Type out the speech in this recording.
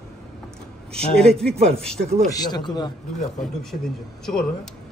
Elektrik var, fiş takılı. Fiş takılı. Dur bir dakika, dur bir şey deneyeceğim. Çık oradan.